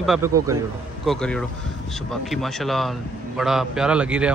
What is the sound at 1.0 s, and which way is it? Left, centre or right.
Speech, centre.